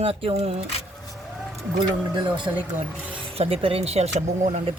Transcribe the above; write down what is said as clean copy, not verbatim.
Angat yung gulong na dalawa sa likod, sa differential, sa bungo ng.